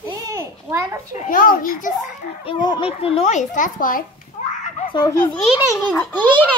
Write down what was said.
Why don't you? No, he just, it won't make the noise. That's why. So he's eating, he's eating.